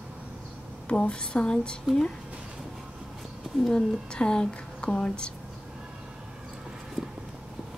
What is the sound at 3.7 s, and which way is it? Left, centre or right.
A woman's voice, centre.